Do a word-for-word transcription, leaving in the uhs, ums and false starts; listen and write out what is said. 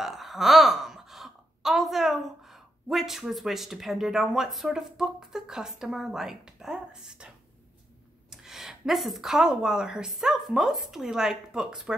Hum. Although which was which depended on what sort of book the customer liked best. Missus Callawalla herself mostly liked books where